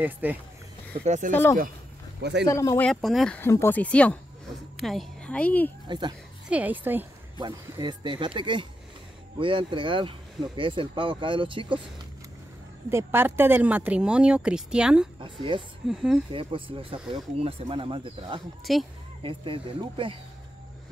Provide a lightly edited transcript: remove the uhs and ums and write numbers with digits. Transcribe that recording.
Solo me voy a poner en posición. Ahí, ahí. Ahí está. Sí, ahí estoy. Bueno, fíjate que voy a entregar lo que es el pago acá de los chicos. De parte del matrimonio cristiano. Así es. Que pues los apoyó con una semana más de trabajo. Sí. Este es de Lupe.